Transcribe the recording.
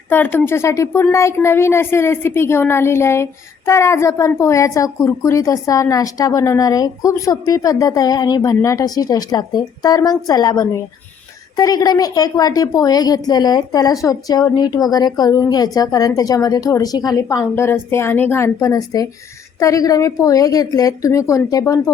तर तुमच्यासाठी पुन्हा एक नवीन अशी रेसिपी घेऊन आलेली आहे. तर आज आपण पोह्याचा कुरकुरीत असा नाश्ता बनवणार आहे. खूप सोपी पद्धत आहे आणि भन्नाट अशी टेस्ट लागते. तर मग चला बनवूया. तर इकडे मी एक वाटी पोहे घेतलेले आहेत. त्याला स्वच्छ नीट वगैरे करून घ्यायचं, कारण त्याच्यामध्ये थोडीशी खाली पावडर असते आणि घाण पण असते. तर इकडे मी पोहे घेतलेत. तुम्ही कोणते पण पोहे.